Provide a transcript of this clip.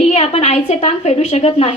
आपण आईचे ताण फेडू शकत नाही.